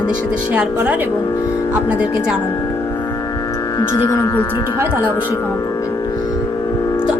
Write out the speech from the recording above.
সাথে শেয়ার করার এবং আপনাদেরকে জানানোর। যদি কোনো ভুল ত্রুটি হয় তাহলে অবশ্যই ক্ষমা করবেন। তো।